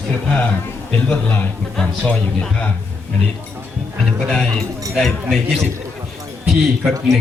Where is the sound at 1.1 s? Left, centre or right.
Left.